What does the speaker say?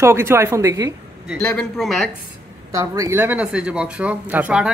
তো কিছু আইফোন দেখি। 11 প্রো ম্যাক্স, তারপরে 11 আছে, এই যে বক্স, 128।